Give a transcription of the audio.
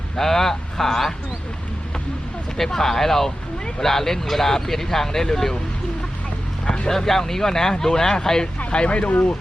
แล้วก็ขา step ขาให้เราเวลาเล่นเวลาเปลี่ยนทิศทางได้เร็วๆอ่ะเริ่มจากตรงนี้ก่อนนะ ดูนะ ใครใครไม่ดู